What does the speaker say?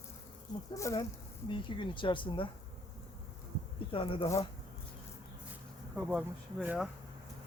Muhtemelen bir iki gün içerisinde bir tane daha kabarmış veya